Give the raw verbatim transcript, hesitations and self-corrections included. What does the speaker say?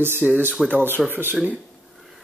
Is with all surface area.